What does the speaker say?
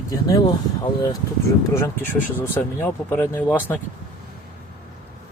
Підігнило, але тут вже пружинки швидше за все міняв попередній власник.